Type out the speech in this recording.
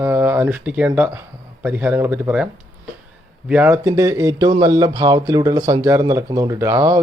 അനുഷ്ഠിക്കേണ്ട പരിഹാരങ്ങളെ പറ്റി പറയാം. വ്യാഴത്തിന്റെ ഏറ്റവും നല്ല ഭാവത്തിലൂടെയുള്ള സഞ്ചാരം നടക്കുന്നതുകൊണ്ടിട്ട് ആ.